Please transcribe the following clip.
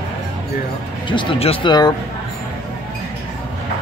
Yeah. Just the herb.